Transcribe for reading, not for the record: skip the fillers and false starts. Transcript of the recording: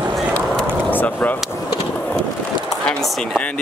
What's up, bro? I haven't seen Andy.